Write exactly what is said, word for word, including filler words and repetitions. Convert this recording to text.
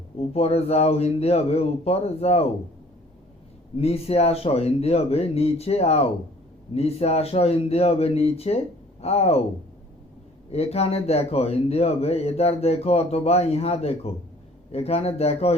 উপরে যাও হিন্দি হবে ऊपर जाओ। নিচে আসো হিন্দি হবে नीचे आओ। নিচে আসো হিন্দি হবে नीचे आओ। এখানে দেখো হিন্দি হবে इधर देखो অথবা यहाँ देखो। এখানে দেখো।